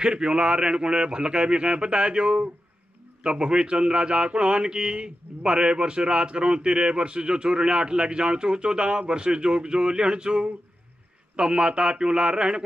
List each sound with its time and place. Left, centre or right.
0.0 s a man's voice: right